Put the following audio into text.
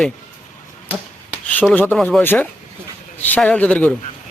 16-17 মাস বয়সের শাহিওয়াল জাতের গরু।